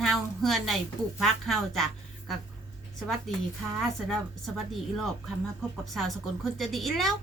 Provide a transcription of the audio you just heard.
เฮาเฮือนในปลูกผักเฮาจ้ะกับ สวัสดีค่ะสวัสดีอีกรอบค่ะมาพบกับสาวสกลคนจะดีอีกแล้ว